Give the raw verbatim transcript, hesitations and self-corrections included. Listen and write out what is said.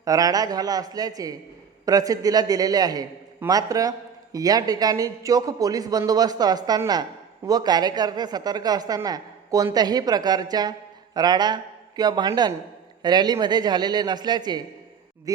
राडा झाला असल्याचे प्रसिद्धीला दिलेले आहे. मात्र या ठिकाणी चोख पोलीस बंदोबस्त असताना व कार्यकर्ते सतर्क असताना कोणत्याही प्रकारच्या राडा किंवा भांडण रॅलीमध्ये झालेले नसल्याचे.